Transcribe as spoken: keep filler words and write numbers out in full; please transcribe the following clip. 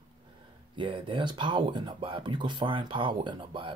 Yeah, there's power in the Bible. You can find power in the Bible.